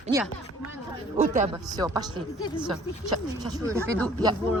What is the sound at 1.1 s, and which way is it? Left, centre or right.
Speech, right.